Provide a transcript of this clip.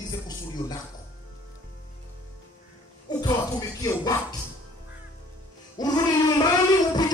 Kusudio lako, ukawatumikie watu, urudi nyumbani upige.